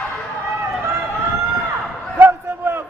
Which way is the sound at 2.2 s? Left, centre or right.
Right.